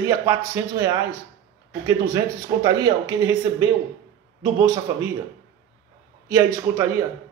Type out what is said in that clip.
R$ 400, porque 200 descontaria o que ele recebeu do Bolsa Família. E aí descontaria.